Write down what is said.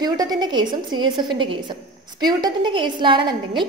സ്പ്യൂട്ടത്തിന്റെ കേസും CSFന്റെ കേസും. സ്പ്യൂട്ടത്തിന്റെ കേസിലാണെന്നുണ്ടെങ്കിൽ